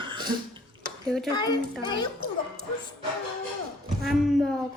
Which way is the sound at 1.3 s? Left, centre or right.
Centre.